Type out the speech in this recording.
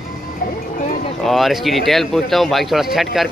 और इसकी डिटेल पूछता हूँ भाई, थोड़ा सेट कर।